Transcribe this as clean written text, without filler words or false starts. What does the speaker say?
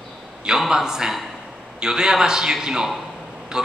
4番線淀屋橋行きの。